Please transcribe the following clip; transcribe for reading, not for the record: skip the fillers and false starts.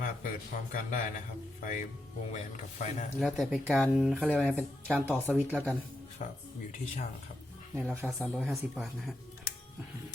ารถเปิดพร้อมกันได้นะครับ ไฟวงแหวนกับไฟหน้า แล้วแต่เป็นการเขาเรียกว่าไงเป็นการต่อสวิตช์แล้วกัน ครับ อยู่ที่ช่างครับ ในราคา 350 บาทนะฮะ